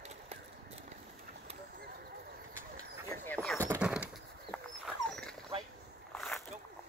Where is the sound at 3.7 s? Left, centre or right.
Centre.